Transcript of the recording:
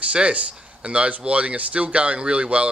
Success, and those whiting are still going really well.